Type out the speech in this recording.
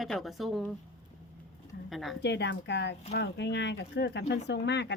เขาเจ้าก็ส่ง นั่นล่ะ เจ๊ดำก็เว้าง่ายๆก็คือคันเพิ่นส่งมาก็